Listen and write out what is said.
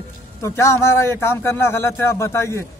तो क्या हमारा ये काम करना गलत है, आप बताइए।